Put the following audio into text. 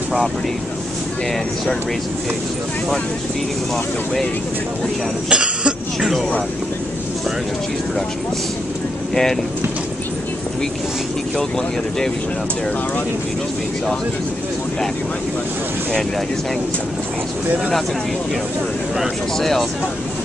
Property and started raising pigs just for fun. He was feeding them off the whey from the old Chatham cheese product, cheese production. And he killed one the other day. We went up there and we just made sausages in his back room. And he's hanging some of his basement. They're not going to be, for commercial sale.